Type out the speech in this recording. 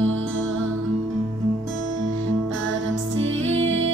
But I'm still.